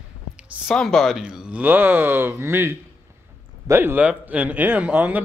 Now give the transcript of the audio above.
Somebody love me. They left an M on the